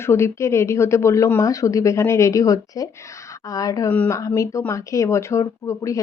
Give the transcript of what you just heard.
সুদীপকে ready হতে বললো মা, সুদীপ এখানে রেডি হচ্ছে। আর আমি তো মাকে এবছর পুরোপুরি।